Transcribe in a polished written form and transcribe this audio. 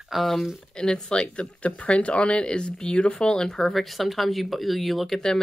And it's like the print on it is beautiful and perfect. Sometimes you look at them